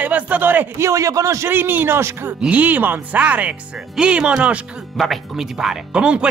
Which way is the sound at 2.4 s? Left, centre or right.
Centre.